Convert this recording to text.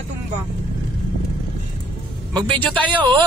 Tumba. Mag-video tayo, oh.